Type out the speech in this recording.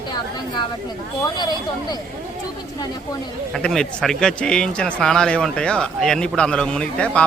అర్థం కావట్లేదు. కోనేరు అయితే ఉంది, చూపించిన కోనేరు. అంటే మీరు సరిగ్గా చేయించిన స్నానాలు ఏముంటాయో అవన్నీ ఇప్పుడు అందులో మునిగితే.